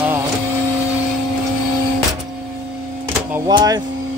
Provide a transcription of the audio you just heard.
My wife.